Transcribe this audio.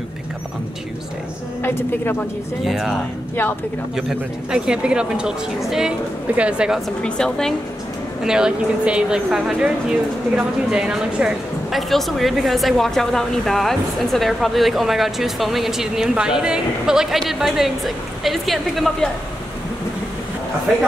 Pick up on Tuesday. I have to pick it up on Tuesday? Yeah. Yeah, I'll pick it up. You'll pick it up. I can't pick it up until Tuesday because I got some pre-sale thing. And they're like, you can save like 500 if you pick it up on Tuesday. And I'm like, sure. I feel so weird because I walked out without any bags. And so they were probably like, oh my God, she was filming and she didn't even buy anything. But like, I did buy things. Like, I just can't pick them up yet. I think.